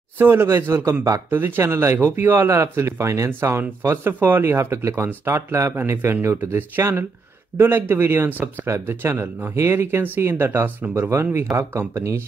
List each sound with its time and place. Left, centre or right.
0.2 s speech: right
1.6 s speech: right
2.0 s speech: right
2.5 s speech: right
5.8 s speech: right
6.8 s speech: right
8.3 s speech: right
8.6 s speech: right
11.0 s speech: right